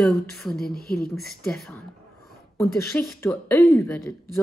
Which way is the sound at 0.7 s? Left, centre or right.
Left.